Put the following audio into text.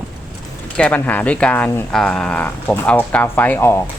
แก้ปัญหาด้วยการ ผมเอากาไฟออก